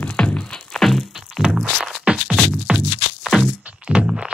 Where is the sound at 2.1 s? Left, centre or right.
Right.